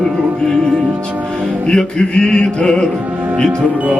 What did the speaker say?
Любіть, як вітер і трава.